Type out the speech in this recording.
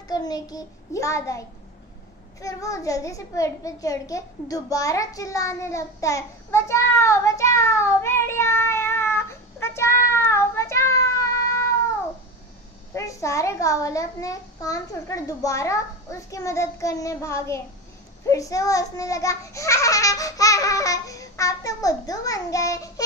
करने की याद आई। फिर वो जल्दी से पेड़ पे चढ़ के दोबारा चिल्लाने लगता है, बचाओ बचाओ, भेड़िया आया, बचाओ बचाओ। फिर सारे गांव वाले अपने काम छोड़कर दोबारा उसकी मदद करने भागे। फिर से वो हंसने लगा, आप तो बुद्धू बन गए।